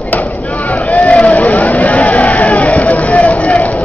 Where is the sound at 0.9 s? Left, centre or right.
Left.